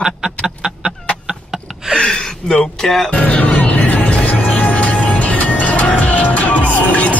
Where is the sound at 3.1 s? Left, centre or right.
Left.